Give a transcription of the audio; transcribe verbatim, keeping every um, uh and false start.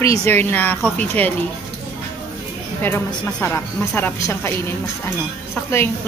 Freezer na coffee jelly. Pero mas masarap. Masarap siyang kainin. Mas ano, sakto yung